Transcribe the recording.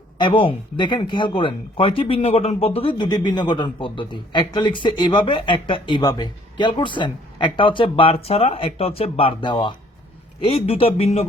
এবং দেখেন, খেয়াল করেন, কয়টি ভিন্ন গঠন পদ্ধতি? দুটি ভিন্ন গঠন পদ্ধতি। একটা লিখছে এভাবে, একটা এভাবে। খেয়াল করছেন? একটা হচ্ছে বার ছাড়া, একটা হচ্ছে বার দেওয়া। এই দুটা ভিন্ন।